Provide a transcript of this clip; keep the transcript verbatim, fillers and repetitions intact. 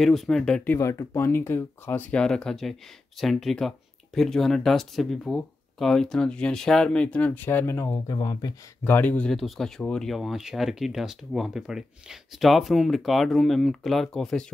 फिर उसमें dirty water, पानी का ख़ास ख्याल रखा जाए, सैनिटरी का। फिर जो है ना डस्ट से भी वो का इतना, यानी शहर में इतना शहर में ना हो कि वहाँ पे गाड़ी गुजरे तो उसका शोर या वहाँ शहर की डस्ट वहाँ पे पड़े। Staff room, record room एवं क्लर्क ऑफिस।